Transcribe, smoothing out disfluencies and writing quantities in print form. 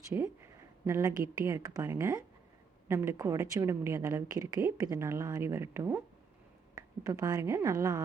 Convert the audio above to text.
நல்லா கெட்டியாக இருக்குது பாருங்கள். நம்மளுக்கு உடச்சி விட முடியாத அளவுக்கு இருக்குது. இப்போ இது நல்லா ஆறி வரட்டும். இப்போ பாருங்கள், நல்லா.